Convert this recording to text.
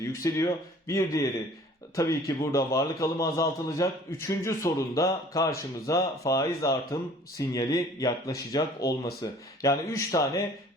Yükseliyor. Bir diğeri tabii ki burada varlık alımı azaltılacak. Üçüncü sorun da karşımıza faiz artım sinyali yaklaşacak olması. Yani 3 tane.